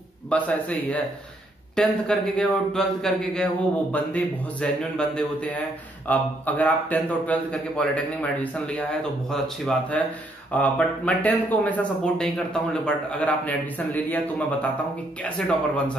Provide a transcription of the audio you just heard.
बस ऐसे ही है। 10th करके गए हो, 12th करके गए हो, वो बंदे बहुत जेन्युइन बंदे होते हैं। अब अगर आप 10th और 12th करके पॉलिटेक्निक में एडमिशन लिया है तो बहुत अच्छी बात है, बट मैं 10th को हमेशा सपोर्ट नहीं करता हूं, बट अगर आपने एडमिशन ले लिया तो मैं बताता हूं कि कैसे टॉपर बन सकते।